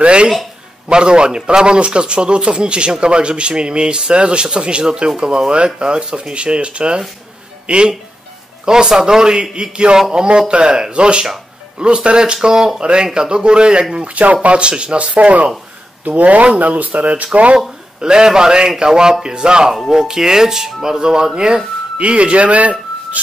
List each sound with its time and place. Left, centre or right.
0.0 s a man's voice: right
8.6 s a man's voice: right
14.0 s a man's voice: right
15.0 s speech: right
16.0 s speech: right
18.0 s speech: right
21.9 s speech: right